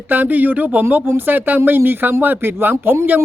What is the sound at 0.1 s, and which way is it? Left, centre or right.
Speech, right.